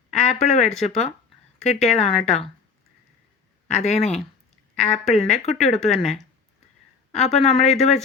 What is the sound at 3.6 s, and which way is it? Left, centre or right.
A woman's voice, left.